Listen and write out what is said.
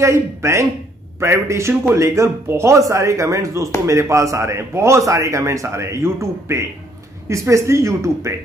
Bank privatisation को लेकर बहुत सारे कमेंट्स दोस्तों मेरे पास आ रहे हैं, बहुत सारे कमेंट्स आ रहे हैं यूट्यूब पे, स्पेशली यूट्यूब पे।